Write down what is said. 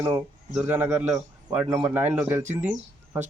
నేను దుర్గానగర్లో ward number 9లో గెలిచింది. First.